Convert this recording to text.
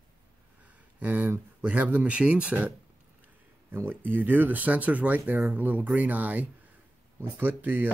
And we have the machine set. And what you do, the sensor's right there, a little green eye. We put the